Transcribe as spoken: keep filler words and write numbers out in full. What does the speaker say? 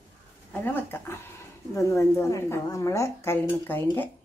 അതിനെ വെക്കാം. ഇതൊന്ന് വെന്ത് വന്നിട്ടോ നമ്മളെ കല്ലുമ്മക്കായന്റെ.